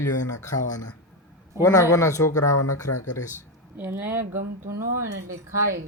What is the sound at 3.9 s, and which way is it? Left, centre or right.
Speech, right.